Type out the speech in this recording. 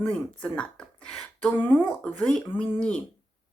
Занадто. Тому ви мені.